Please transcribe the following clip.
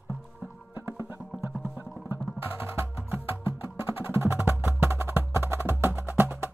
(no speech)